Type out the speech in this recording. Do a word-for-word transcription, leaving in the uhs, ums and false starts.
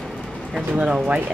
Here's a little white.